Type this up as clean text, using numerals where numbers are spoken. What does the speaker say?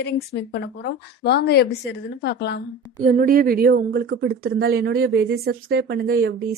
Earrings make பண்ண போகிறோம். வாங்க எப்படி செய்யறதுன்னு பார்க்கலாம். என்னுடைய வீடியோ உங்களுக்கு பிடித்திருந்தால் என்னுடைய பேஜை சப்ஸ்கிரைப் பண்ணுங்க. எப்படி